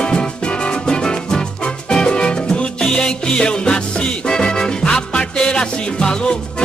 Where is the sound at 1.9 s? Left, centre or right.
Left.